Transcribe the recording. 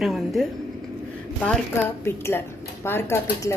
வந்து பார்க்கா பிட்ல.